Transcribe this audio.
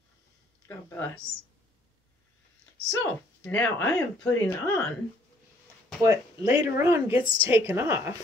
God bless. So now I am putting on what later on gets taken off.